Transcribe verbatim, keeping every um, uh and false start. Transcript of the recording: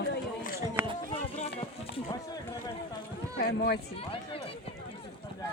Емоції.